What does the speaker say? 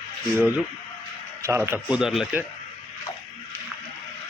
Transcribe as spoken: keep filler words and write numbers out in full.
ఈరోజు చాలా తక్కువ ధరలకే.